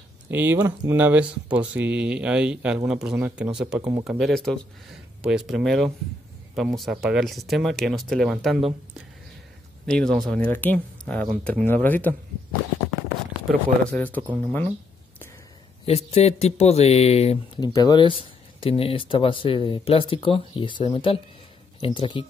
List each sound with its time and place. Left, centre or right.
0.3 s speech: centre
9.8 s speech: centre
13.5 s speech: centre
16.1 s speech: left